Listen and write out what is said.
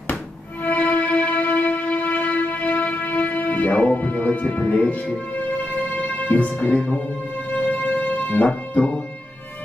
Я обнял эти плечи и взглянул на то,